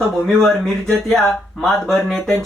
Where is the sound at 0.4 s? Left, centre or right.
Centre.